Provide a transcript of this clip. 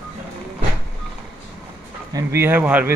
And we have harvested.